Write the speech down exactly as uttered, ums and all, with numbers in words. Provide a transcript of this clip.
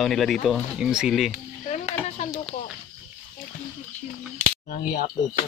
Nila dito, yung sili. Pero ano sanduko? Nang i-upload, sir.